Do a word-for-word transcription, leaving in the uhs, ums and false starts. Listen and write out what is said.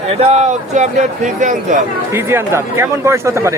এটা হচ্ছে আপনার ফ্রিজিয়ান জাত। ফিজিয়ান জাত। কেমন বয়স হতে পারে?